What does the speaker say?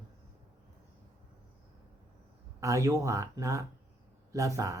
Āyuvahanarasā.